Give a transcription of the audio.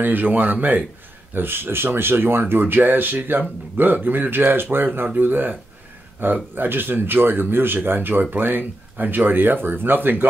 As you want to make. If somebody says you want to do a jazz CD, I'm good. Give me the jazz players and I'll do that. I just enjoy the music. I enjoy playing. I enjoy the effort. If nothing comes